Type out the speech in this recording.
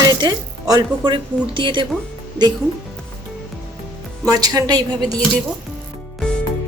এতে অল্প করে পুর দিয়ে দেব। দেখুন, মাঝখানটা এইভাবে দিয়ে দেব।